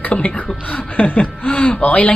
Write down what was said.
Kamay ko. Okay lang.